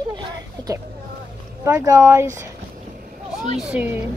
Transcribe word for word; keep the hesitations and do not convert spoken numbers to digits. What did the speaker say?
Okay. Bye guys. See you soon.